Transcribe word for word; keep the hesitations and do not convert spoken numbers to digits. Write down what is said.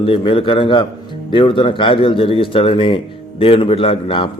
మేలుకరంగా దేవుడు తన కార్యాలు జరిగిస్తాడని దేవుని బిడ్డల జ్ఞాపకం.